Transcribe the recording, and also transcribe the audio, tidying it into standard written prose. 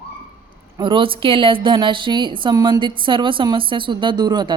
रोज केल्यास धनाशी संबंधित सर्व समस्यासुद्धा दूर होतात.